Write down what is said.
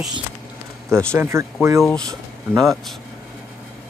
The eccentric wheels, nuts.